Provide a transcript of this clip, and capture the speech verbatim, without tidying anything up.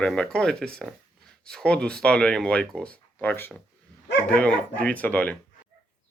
Перемикайтеся. Сходу ставлю їм лайкос. Так що дивимо, дивіться далі.